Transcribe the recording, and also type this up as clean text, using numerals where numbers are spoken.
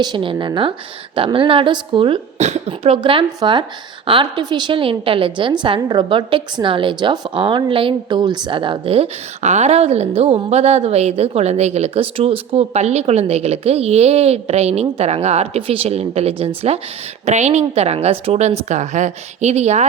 என்னென்னா, Tamil Nadu School Programme for Artificial Intelligence and Robotics Knowledge of Online Tools. அதாவது ஆறாவதுலேருந்து ஒன்பதாவது வயது குழந்தைகளுக்கு, பள்ளி குழந்தைகளுக்கு ஏஐ ட்ரைனிங் தராங்க. ஆர்டிஃபிஷியல் இன்டெலிஜென்ஸில் ட்ரைனிங் தராங்க ஸ்டூடெண்ட்ஸ்க்காக. இது யார்?